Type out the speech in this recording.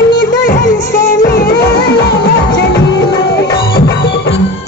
दुल्हन से मिलने चली मैं।